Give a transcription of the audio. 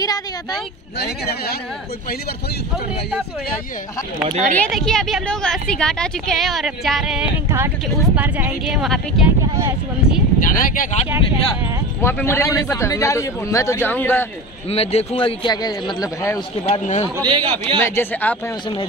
गिरा देगा तो नहीं गिरेगा यार, कोई पहली बार थोड़ी चढ़ रहा है, ये। और ये देखिए अभी हम लोग 80 घाट आ चुके हैं और अब जा रहे हैं घाट के उस पार जाएंगे। वहाँ पे क्या क्या है शुभम जी? जाना है क्या घाट में? क्या है वहाँ पे? मुझे को नहीं पता, मैं तो जाऊंगा, मैं देखूंगा कि क्या क्या मतलब है, उसके बाद ना मैं जैसे आप हैं वैसे मैं।